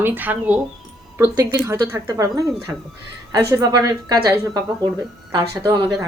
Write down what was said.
আমি থাকবো প্রত্যেক দিন, হয়তো থাকতে পারবো না, কিন্তু থাকবো। আয়ুষের পাপার কাজ আয়ুষের পাপা করবে, তার সাথেও আমাকে।